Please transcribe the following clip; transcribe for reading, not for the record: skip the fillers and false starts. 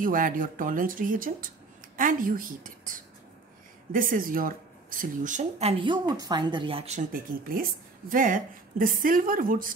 You add your Tollens reagent and you heat it. This is your solution, and you would find the reaction taking place where the silver would